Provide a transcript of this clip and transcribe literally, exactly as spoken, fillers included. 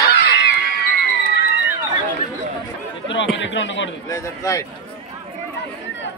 ఇద్దరు ఒక దగ్గర ఉండకూడదు. రైట్.